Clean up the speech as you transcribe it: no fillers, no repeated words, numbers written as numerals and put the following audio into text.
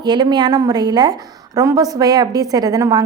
எளிமையான முறையில் ரொம்ப சுவையாக எப்படி செய்கிறதுன்னு வாங்க.